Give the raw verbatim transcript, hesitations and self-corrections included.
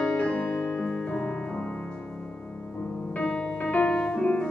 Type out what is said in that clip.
(no speech)